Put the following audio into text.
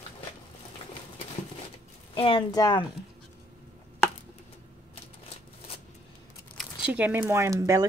And she gave me more embellishments.